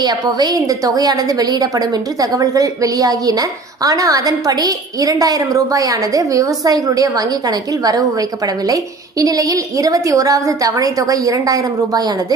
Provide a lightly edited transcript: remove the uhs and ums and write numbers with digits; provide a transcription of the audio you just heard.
அப்போவே இந்த தொகையானது வெளியிடப்படும் என்று தகவல்கள் வெளியாகின. ஆனால் அதன்படி 2000 ரூபாயானது விவசாயிகளுடைய வங்கிக் கணக்கில் வரவு வைக்கப்படவில்லை. இந்நிலையில் 21வது தவணை தொகை 2000 ரூபாயானது.